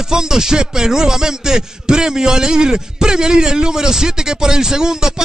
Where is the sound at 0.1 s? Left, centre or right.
Centre.